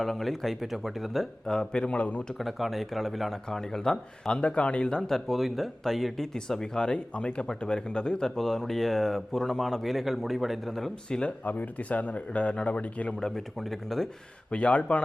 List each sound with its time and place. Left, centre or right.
0.0 s speech: centre
1.5 s speech: centre; by 2.2 s left
2.4 s speech: centre
4.3 s speech: left
5.3 s speech: centre
6.3 s speech: centre
8.4 s speech: centre
11.1 s speech: left
11.4 s speech: left
13.1 s speech: centre
13.6 s speech: centre
14.5 s speech: left